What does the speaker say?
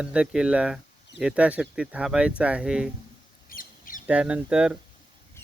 बंद केला, यथाशक्ती थांबायचं आहे. त्यानंतर.